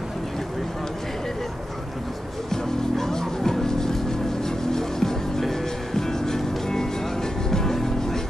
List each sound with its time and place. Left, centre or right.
2.5 s music: centre